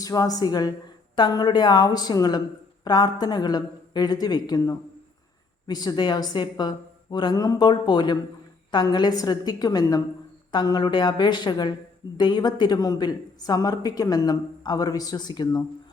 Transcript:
വിശ്വാസികൾ തങ്ങളുടെ ആവശ്യങ്ങളും പ്രാർത്ഥനകളും എഴുതിവെക്കുന്നു. വിശുദ്ധ യൗസേപ്പ് ഉറങ്ങുമ്പോൾ പോലും തങ്ങളെ ശ്രദ്ധിക്കുമെന്നും തങ്ങളുടെ അപേക്ഷകൾ ദൈവത്തിരുമുമ്പിൽ സമർപ്പിക്കുമെന്നും അവർ വിശ്വസിക്കുന്നു.